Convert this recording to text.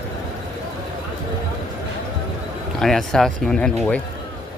અહીંયા સાસનું ને એનું હોય.